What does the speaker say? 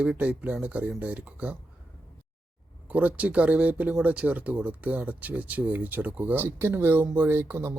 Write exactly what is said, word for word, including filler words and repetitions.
ടൈപ്പിലാണ് കറി ഉണ്ടായിരിക്കുക. കുറച്ച് കറിവേപ്പിലും കൂടെ ചേർത്ത് കൊടുത്ത് അടച്ചു വെച്ച് വേവിച്ചെടുക്കുക. ചിക്കൻ വേവുമ്പോഴേക്കും നമുക്ക്.